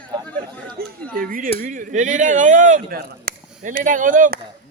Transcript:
Video video. வெளியிடா Gautham, வெளியிடா Gautham.